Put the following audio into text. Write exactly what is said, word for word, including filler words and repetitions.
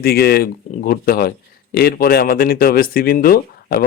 দিকে ঘুরতে হয়। এরপরে আমাদের নিতে হবে সি বিন্দু এবং।